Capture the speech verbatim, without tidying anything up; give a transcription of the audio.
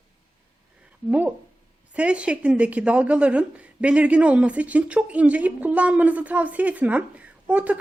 Bu S şeklindeki dalgaların belirgin olması için çok ince ip kullanmanızı tavsiye etmem. Orta